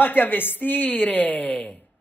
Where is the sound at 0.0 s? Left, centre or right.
Left.